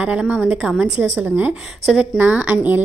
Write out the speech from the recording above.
தாராளமாக வந்து கமெண்ட்ஸில் சொல்லுங்கள். ஸோ that நான் அண்ட்